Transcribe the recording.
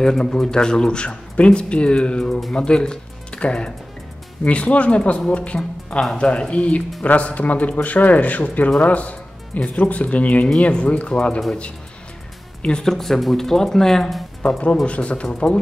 Наверное, будет даже лучше. В принципе, модель такая несложная по сборке. А, да, и раз эта модель большая, решил в первый раз инструкцию для нее не выкладывать. Инструкция будет платная. Попробуем, что с этого получится.